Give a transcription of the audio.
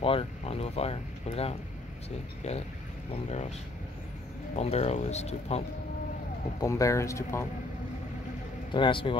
Water onto a fire. Put it out. See, get it? Bomberos. Bombero is to pump. Bomber is to pump. Don't ask me why.